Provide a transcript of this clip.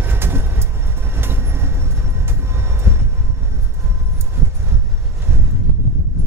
(no speech)